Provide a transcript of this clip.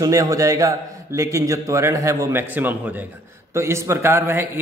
शून्य हो जाएगा, लेकिन जो त्वरण है वो मैक्सिमम हो जाएगा। तो इस प्रकार वह